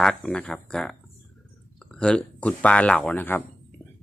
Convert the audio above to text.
กนะครับก็ คือคุณปลาเหล่านะครับ